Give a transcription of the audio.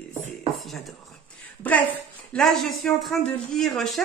J'adore. Bref, là, je suis en train de lire Chef.